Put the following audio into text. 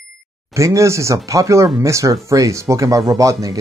Pingus is a popular misheard phrase spoken by Robotnik.